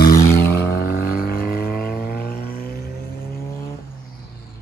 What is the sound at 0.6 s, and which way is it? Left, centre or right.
Vehicle, left.